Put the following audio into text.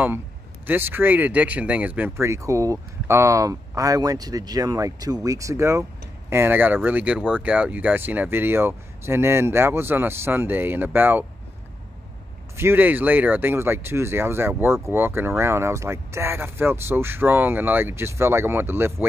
This Kreate Addiction thing has been pretty cool. I went to the gym like 2 weeks ago and I got a really good workout. You guys seen that video. And then that was on a Sunday, and about a few days later, I think it was like Tuesday, I was at work walking around. I was like, dang, I felt so strong, and I just felt like I wanted to lift weights.